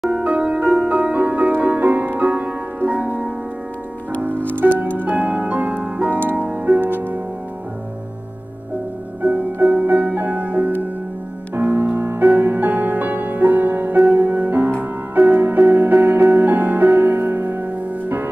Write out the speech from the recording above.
(no speech)